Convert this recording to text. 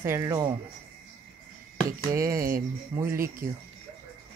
Hacerlo que quede muy líquido.